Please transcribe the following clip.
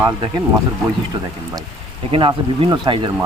মাছ দেখেন, মাছের বৈশিষ্ট্য দেখেন ভাই, এখানে আছে বিভিন্ন সাইজের মাছ।